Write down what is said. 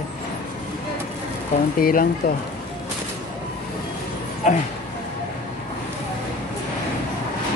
Kaunti lang to.